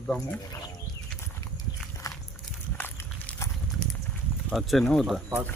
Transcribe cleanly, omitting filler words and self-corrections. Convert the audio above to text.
వచ్చేనా వద్దా?